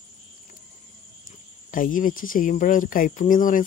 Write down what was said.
കൈ വെച്ച് ചെയ്യുമ്പോഴൊരു കൈപ്പുണ്യം എന്ന് പറയുന്ന.